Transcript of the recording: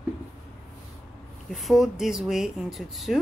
You fold this way into two.